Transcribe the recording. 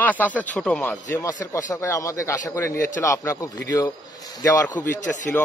মাছ আছে ছোট মাছ, যে মাছের কথা কয়ে আমাদের আশা করে নিয়েছিল, আপনাকে ভিডিও দেওয়ার খুব ইচ্ছে ছিল।